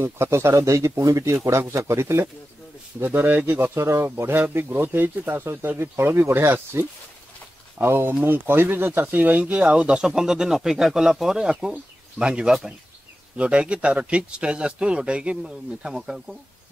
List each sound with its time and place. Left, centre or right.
0.0 s speech: right; by 16.3 s centre